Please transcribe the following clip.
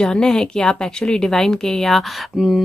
जानना है कि आप एक्चुअली डिवाइन के या